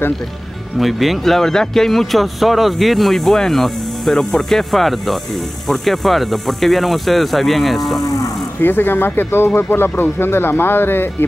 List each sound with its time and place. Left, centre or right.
0.7 s a man's voice: centre
8.5 s speech: left